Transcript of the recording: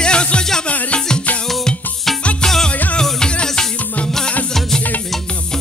Sójà bàrí sì jà o, ọkọ̀ ọ̀yá onírẹ̀sì màmá Sunday mi màmá.